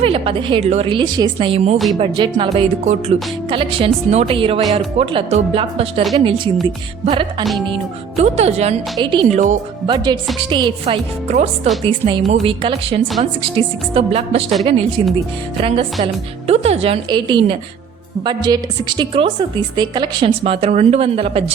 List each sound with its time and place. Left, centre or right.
0.0 s a woman's voice: right
9.9 s a woman's voice: centre